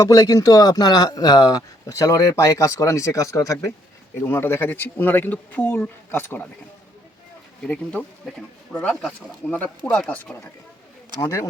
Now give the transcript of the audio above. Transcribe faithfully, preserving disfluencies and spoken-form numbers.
সবগুলোই কিন্তু আপনার সালোয়ারের পায়ে কাজ করা, নিচে কাজ করা থাকবে। এই ওনাটা দেখা দিচ্ছি, ওনারা কিন্তু ফুল কাজ করা দেখেন। এটা কিন্তু দেখেন পুরোটা কাজ করা, ওনাটা পুরা কাজ করা থাকে আমাদের।